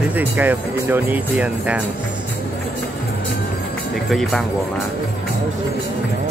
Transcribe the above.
This is kind of Indonesian dance. 你可以帮我吗？